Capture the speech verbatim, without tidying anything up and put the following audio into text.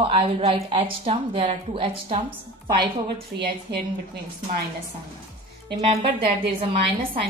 I will write h term. There are two h terms, five over three h, here in between is minus sign. Remember that there is a minus sign.